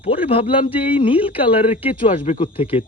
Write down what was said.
পরে ভাবলাম যে এই নীল কালারের কেঁচো আসবে কোত্থেকে।